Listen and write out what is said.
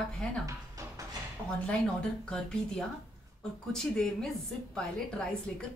है ना, online order कर भी दिया और कुछ ही देर में zip pilot rice लेकर।